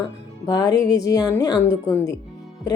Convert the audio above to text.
భారీ విజయాన్ని అందుకుంది.